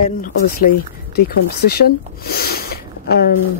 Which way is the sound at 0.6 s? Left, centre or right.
Left.